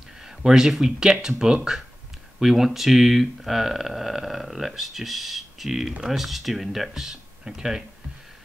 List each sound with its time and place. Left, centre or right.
0.2 s speech: centre
2.4 s speech: centre